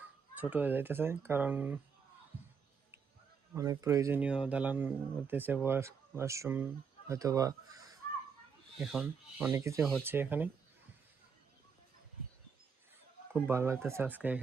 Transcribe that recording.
ছোট হয়ে যাইতেছে, কারণ অনেক প্রয়োজনীয় দালান হতেছে, ওয়াশরুম হয়তোবা এখন অনেক কিছু হচ্ছে এখানে। খুব ভালো লাগতেছে আজকে।